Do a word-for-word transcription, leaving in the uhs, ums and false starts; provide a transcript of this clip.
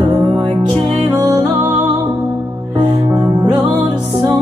I came along, I wrote a song.